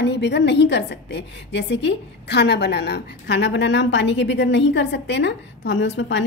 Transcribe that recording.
बगैर नहीं कर सकते। जैसे कि खाना बनाना, खाना बनाना हम पानी के बगैर नहीं कर सकते ना, तो हमें उसमें पानी।